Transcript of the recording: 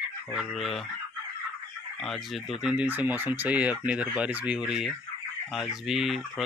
और आज 2-3 दिन से मौसम सही है, अपने इधर बारिश भी हो रही है। आज भी थोड़ा।